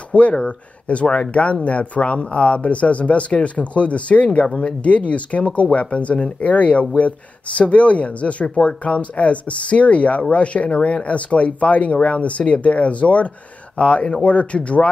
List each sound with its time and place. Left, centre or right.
0.1 s speech: left